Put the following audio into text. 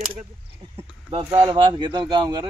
10 साल बाद खेतों में काम कर रहे।